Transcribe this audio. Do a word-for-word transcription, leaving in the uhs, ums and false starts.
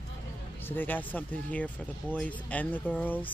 So they got something here for the boys and the girls.